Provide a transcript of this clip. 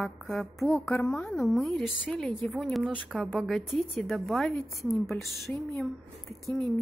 Так, по карману мы решили его немножко обогатить и добавить небольшими такими